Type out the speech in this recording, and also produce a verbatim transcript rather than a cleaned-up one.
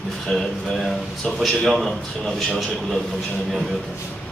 נבחרת, ובסופו של יום אנחנו צריכים להביא שלוש נקודות, לא משנה מי יביא אותן.